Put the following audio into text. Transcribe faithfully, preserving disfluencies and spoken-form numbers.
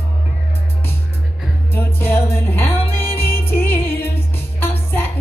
No telling how many tears I've sat.